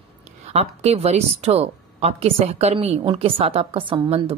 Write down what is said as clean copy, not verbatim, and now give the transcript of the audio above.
आपके वरिष्ठ, आपके सहकर्मी, उनके साथ आपका संबंध।